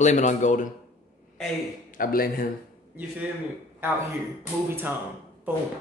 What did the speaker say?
Blame it on Golden. Hey. I blame him. You feel me? Out here, movie time. Boom.